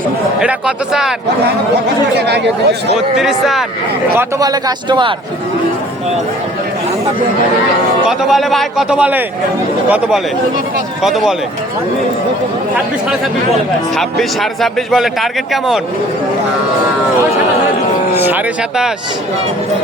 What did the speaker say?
এটা কত চান? 32 চান। কত বলে কাস্টমার? কত বলে ভাই? কত বলে? কত বলে? কত বলে? 26, 26.5 বলে। টার্গেট কেমন? 27.5।